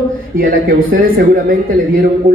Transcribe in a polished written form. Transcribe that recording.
Y a la que ustedes seguramente le dieron un